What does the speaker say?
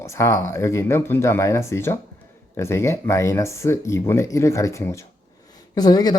4, 여기 있는 분자 마이너스 2죠. 그래서 이게 마이너스 2분의 1을 가리키는 거죠. 그래서 여기다.